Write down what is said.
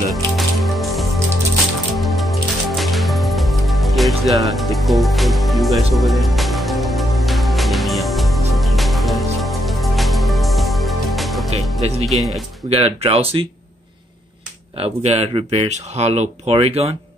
Look. Here's the code for you guys over there. Let me something fast. Okay, let's begin. We got a Drowzee. We got a Reverse Holo Porygon.